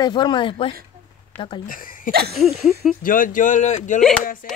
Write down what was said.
De forma después. Está caliente. Yo lo voy a hacer.